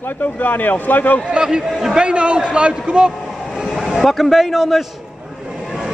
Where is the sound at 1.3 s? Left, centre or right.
Centre.